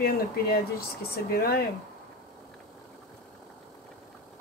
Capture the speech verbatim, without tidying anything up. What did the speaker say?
Пену периодически собираем.